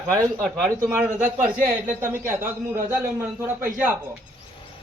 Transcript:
અઠવાડિયું તો મારે રજા જ પડશે, એટલે તમે કહેતા હો કે હું રજા લઉં, મને થોડા પૈસા આપો.